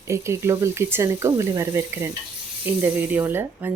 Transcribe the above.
AK global கிச்சனுக்கு உங்களை வரவேற்கிறேன். இந்த வீடியோவில்